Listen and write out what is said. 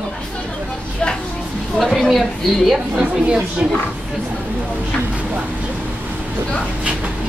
Например, лев, например.